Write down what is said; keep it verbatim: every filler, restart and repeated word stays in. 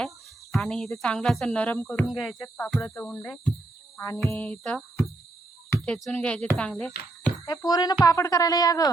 आणि इथे चांगलं असं नरम करून घ्यायचे पापडाचं उंडे आणि इथं ठेचून घ्यायचे चांगले. हे पोरीनं पापड करायला या ग.